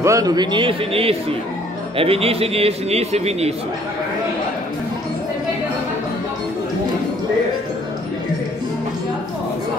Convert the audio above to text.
Vando, Vinícius, Nice. É Vinícius, Nice, Nice, Vinícius.